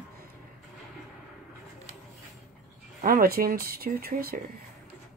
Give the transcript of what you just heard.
I'm gonna change to Tracer.